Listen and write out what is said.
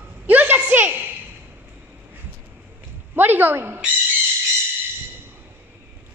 You can see. Where are you going?